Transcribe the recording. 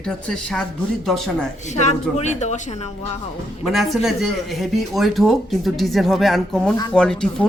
এটা হচ্ছে 7 ভরি 10 আনা, এটার 7 ভরি 10 আনা, ওয়াও। মানে আছে না যে হেভি ওয়েট হোক কিন্তু ডিজাইন হবে আনকমন, কোয়ালিটি full.